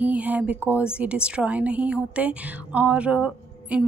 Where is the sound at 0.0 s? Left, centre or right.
Centre.